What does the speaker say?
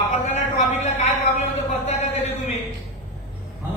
वापरताना ट्रॉफिकला काय प्रॉब्लेम होतो, बसता का कधी तुम्ही?